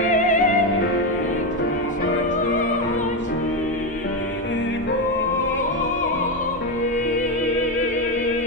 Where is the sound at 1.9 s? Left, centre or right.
Left.